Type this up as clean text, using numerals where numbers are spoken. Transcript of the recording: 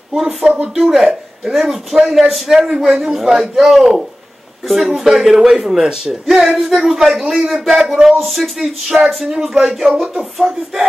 Who the fuck would do that? And they was playing that shit everywhere, and it was like, yo. This nigga was like, get away from that shit. Yeah, this nigga was like leaning back with all 60 tracks, and he was like, yo, what the fuck is that?